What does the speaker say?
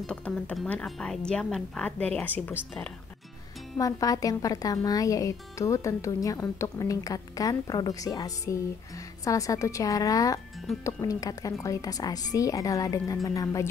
Untuk teman-teman apa aja manfaat dari ASI booster. Manfaat yang pertama yaitu tentunya untuk meningkatkan produksi ASI. Salah satu cara untuk meningkatkan kualitas ASI adalah dengan menambah